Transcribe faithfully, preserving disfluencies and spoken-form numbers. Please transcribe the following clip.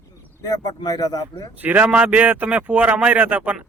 બે પટ માર્યા હતા આપણે. જીરામાં બે તમે ફુવારા માર્યા હતા, પણ.